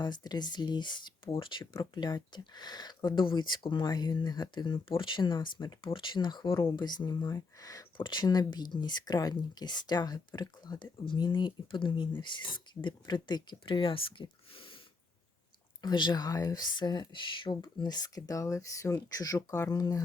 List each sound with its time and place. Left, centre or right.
0.0 s speech: left
1.8 s speech: left
5.8 s speech: left
7.9 s speech: left
15.8 s speech: left